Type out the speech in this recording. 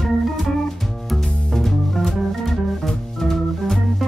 (no speech)